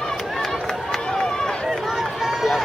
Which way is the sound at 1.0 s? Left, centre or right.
Left.